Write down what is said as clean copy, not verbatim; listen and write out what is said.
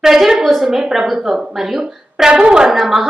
ప్రజల కోసమే ప్రభుత్వం మరియు ప్రభువు అన్న.